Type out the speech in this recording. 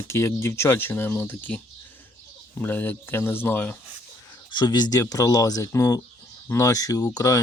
Такі, як дівчачі, наверное, такі. Бля, як я не знаю. Що везде пролазять. Ну, наші українські.